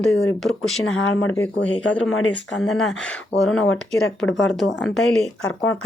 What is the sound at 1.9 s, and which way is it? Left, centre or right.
Speech, centre.